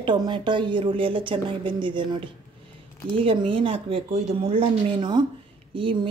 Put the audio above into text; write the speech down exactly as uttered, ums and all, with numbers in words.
Tomato, ಈರುಳ್ಳಿ ಎಲ್ಲ ಚೆನ್ನಾಗಿ ಬೆಂದಿದೆ ನೋಡಿ. ಈಗ ಮೀನು ಹಾಕಬೇಕು. ಇದು ಮುಳ್ಳನ್ ಮೀನು. ಈ.